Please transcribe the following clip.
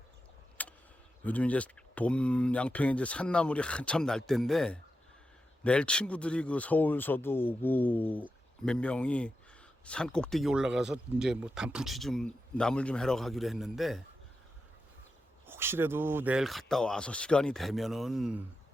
요즘 이제 봄 양평에 이제 산나물이 한참 날 때인데 내일 친구들이 그 서울서도 오고 몇 명이 산 꼭대기 올라가서 이제 뭐 단풍치 좀 나물 좀 해러 가기로 했는데 혹시라도 내일 갔다 와서 시간이 되면은.